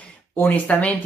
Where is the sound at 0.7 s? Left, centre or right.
Left.